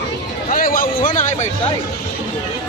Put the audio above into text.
अरे वो ना है बैठता है।